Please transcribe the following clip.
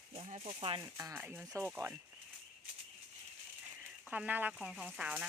เดี๋ยวให้พ่อควานโยนโซ่ก่อน ความน่ารักของสองสาวนะ